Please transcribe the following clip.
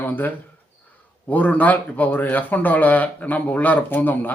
வந்து ஒரு நாள் இப்போ ஒரு எஃப்என்டோவில் நம்ம உள்ளார போந்தோம்னா.